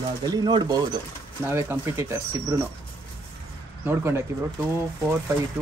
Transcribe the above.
ವ್ಲಾಗಲ್ಲಿ ನೋಡ್ಬೋದು. ನಾವೇ ಕಂಪಿಟೇಟರ್ಸ್ ಇಬ್ರು. ನೋಡ್ಕೊಂಡಾಕಿಬ್ರು 2452.